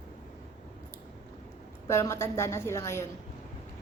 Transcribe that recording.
Pero matanda na sila ngayon.